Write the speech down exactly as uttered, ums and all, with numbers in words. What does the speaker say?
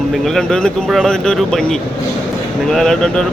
നിങ്ങൾ രണ്ടുപേരും നിൽക്കുമ്പോഴാണ് അതിന്റെ ഒരു ഭംഗി. നിങ്ങൾ രണ്ടുപേരും.